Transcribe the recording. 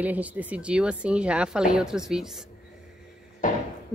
A gente decidiu assim, já falei em outros vídeos.